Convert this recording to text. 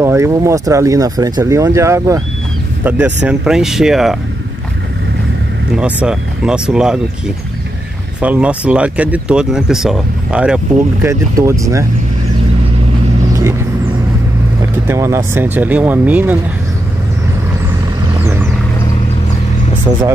Aí eu vou mostrar ali na frente, ali onde a água tá descendo para encher a nosso lago aqui. Falo nosso lago que é de todos, né, pessoal? A área pública é de todos, né? Aqui tem uma nascente ali, uma mina, né? Essas águas.